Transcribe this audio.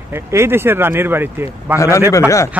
এই দেশের রানীর বাড়িতে, বাংলাদেশ, হ্যাঁ।